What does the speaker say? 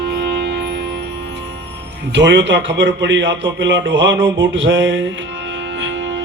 ધોયો તા ખબર પડી, આ તો પેલા ડોહાનો બૂટ છે.